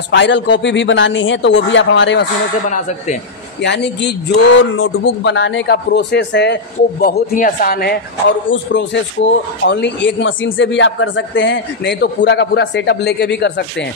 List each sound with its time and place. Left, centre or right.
0.1 s a man's voice: left
2.7 s speech: left
3.6 s a man's voice: left
8.5 s a man's voice: left